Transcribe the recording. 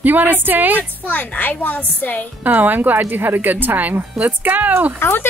You want to stay? It's fun. I want to stay. Oh, I'm glad you had a good time. Let's go. I want to